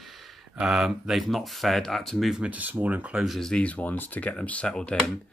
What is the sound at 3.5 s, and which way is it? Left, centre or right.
Speech, centre.